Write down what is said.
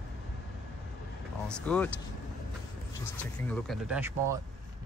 All's good. Just taking a look at the dashboard.